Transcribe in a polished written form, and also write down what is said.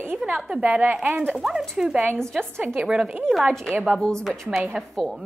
Even out the batter and 1 or 2 bangs just to get rid of any large air bubbles which may have formed.